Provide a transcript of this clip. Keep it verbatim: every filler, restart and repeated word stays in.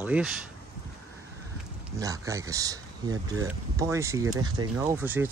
Is. Nou, kijk eens. Je hebt de Poiesz hier recht tegenover zitten.